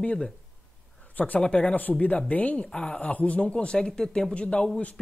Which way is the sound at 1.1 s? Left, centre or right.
Left.